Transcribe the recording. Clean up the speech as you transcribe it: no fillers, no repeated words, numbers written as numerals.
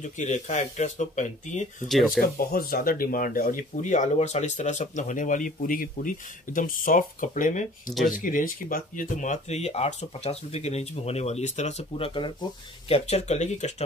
जो कि रेखा एक्ट्रेस लोग पहनती हैं। जी, इसका बहुत ज्यादा डिमांड है और ये पूरी ऑल ओवर साड़ी इस तरह से अपना होने वाली है, पूरी की पूरी एकदम सॉफ्ट कपड़े में। और इसकी रेंज की बात की तो मात्र ये 850 रुपए की रेंज में होने वाली है। इस तरह से पूरा कलर को कैप्चर कर लेगी कस्टमर।